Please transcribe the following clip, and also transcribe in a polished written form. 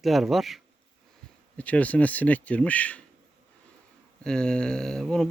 Var. İçerisine sinek girmiş. Bunu